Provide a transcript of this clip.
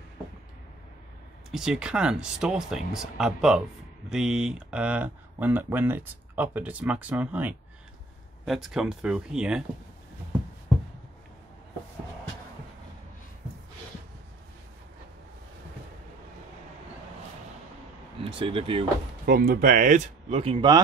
So you can store things above the when it's up at its maximum height. Let's come through here. And see the view from the bed looking back.